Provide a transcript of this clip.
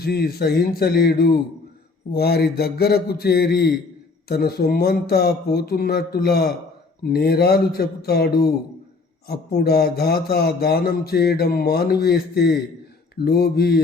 సహించలేడు. వారి దగ్గరకు చేరి తన సొమ్మంతా పోతున్నట్టులా నేరాలు చెప్తాడు. అప్పుడా దాత దానం చేయడం మానివేస్తే లోభి.